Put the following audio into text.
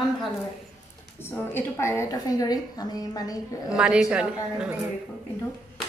ভাল হয়। চ' এইটো পাইৰাইটৰ ফিংগাৰিং আমি মানিৰ কাৰণে। মানে হেৰি কৰোঁ, পিন্ধো।